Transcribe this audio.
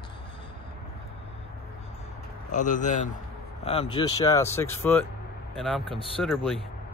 Other than I'm just shy of 6 foot and I'm considerably